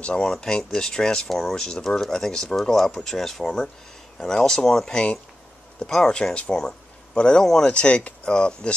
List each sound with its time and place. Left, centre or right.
0.0 s speech: centre